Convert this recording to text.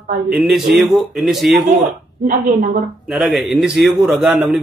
Inni si hiiku Hin dhageenya godhu. Na dhagaye, inni si hiiku ragaan namni.